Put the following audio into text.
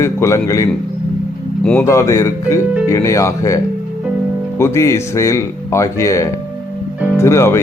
குலங்களின் மூதாதையருக்கு இணையாக புதிய இஸ்ரேல் ஆகிய திரு அவை.